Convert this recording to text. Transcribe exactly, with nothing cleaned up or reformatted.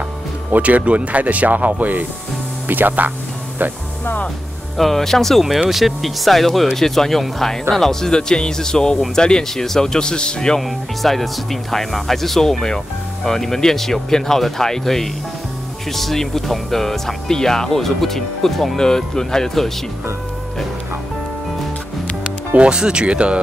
我觉得轮胎的消耗会比较大。对。那呃，像是我们有一些比赛都会有一些专用胎，那老师的建议是说，我们在练习的时候就是使用比赛的指定胎吗？还是说我们有呃，你们练习有偏好的胎可以去适应不同的场地啊，或者说不停不同的轮胎的特性？嗯，对，好。我是觉得。